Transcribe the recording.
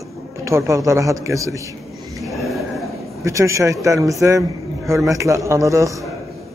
Bu torpaqda rahat gəzirik. Bütün şəhidlərimizi hörmətlə anırıq.